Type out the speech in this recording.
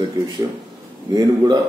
విషయం. నేను కూడా.